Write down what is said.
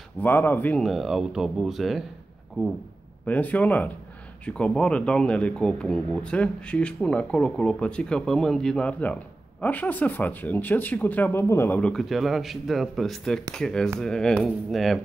Vara vin autobuze cu pensionari și coboară doamnele cu o punguță și își pun acolo cu lopățică pământ din Ardeal. Așa se face, încet și cu treabă bună, la vreo câteva ani și dă peste cheze.